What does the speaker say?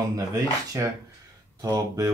Wyjście to był.